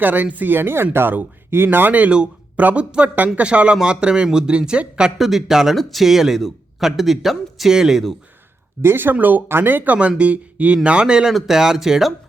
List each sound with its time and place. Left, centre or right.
0.0 s speech: right
5.1 s speech: centre
8.8 s speech: right; by 12.1 s centre